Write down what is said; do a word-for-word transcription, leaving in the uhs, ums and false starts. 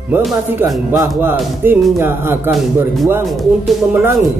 Memastikan bahwa timnya akan berjuang untuk memenangi.